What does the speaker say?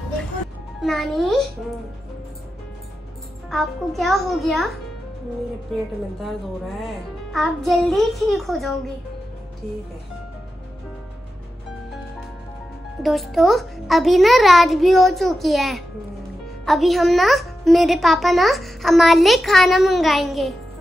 देखो नानी, आपको क्या हो गया? मेरे पेट में दर्द हो रहा है। आप जल्दी ठीक हो जाओगे। ठीक है। दोस्तों अभी ना रात भी हो चुकी है। अभी हम ना, मेरे पापा ना हमारे लिए खाना मंगाएंगे।